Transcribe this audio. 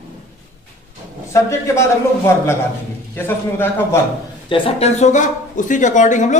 Subject के बाद हम लोग वर्ब लगा देंगे, जैसा उसने बताया था वर्ब, जैसा टेंस होगा उसी के अकॉर्डिंग हम लोग।